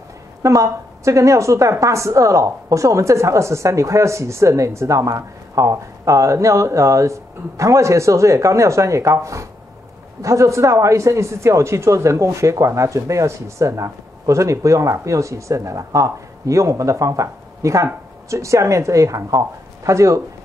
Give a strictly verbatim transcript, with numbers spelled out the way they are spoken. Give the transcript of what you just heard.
那么这个尿素氮八十二了，我说我们正常二十三，你快要洗肾了，你知道吗？好，呃尿呃糖化血色素也高，尿酸也高。他说知道啊，医生一直叫我去做人工血管啊，准备要洗肾啊。我说你不用了，不用洗肾的啦啊，你用我们的方法。你看最下面这一行哈，他就。